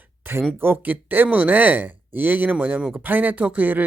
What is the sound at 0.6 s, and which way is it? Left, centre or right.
Speech, right.